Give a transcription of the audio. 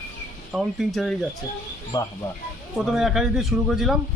এখন 3-4 হাঁড়ি যাচ্ছে। বাহ বাহ। প্রথমে এক হাঁড়ি দিয়ে শুরু করেছিলাম।